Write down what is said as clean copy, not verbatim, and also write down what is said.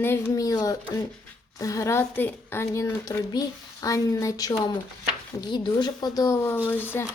Не вміла грати ані на трубі, ані на чому. Їй дуже подобалося.